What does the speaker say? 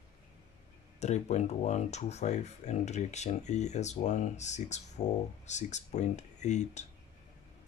3.125 and reaction A as 1646.8.